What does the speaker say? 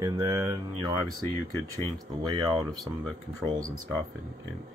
And then, you know, obviously you could change the layout of some of the controls and stuff and